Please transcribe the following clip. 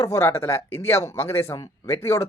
4 ஆட்டத்தில் இந்தியாவும் வங்கதேசமும் வெற்றியோடு.